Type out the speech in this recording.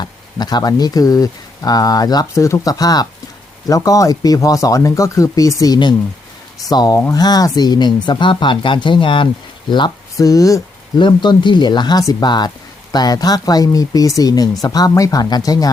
นะครับ อันนี้คือ รับซื้อทุกสภาพ แล้วก็อีกปีพศหนึ่งก็คือปี 41 2541 สภาพผ่านการใช้งาน รับซื้อเริ่มต้นที่เหรียญละ 50 บาท แต่ถ้าใครมีปี 41 สภาพไม่ผ่านการใช้งาน